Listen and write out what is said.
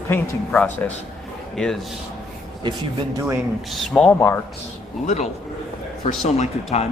Painting process is, if you've been doing small marks, little, for some length of time,